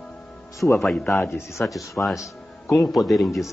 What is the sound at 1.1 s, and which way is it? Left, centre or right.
Speech, left.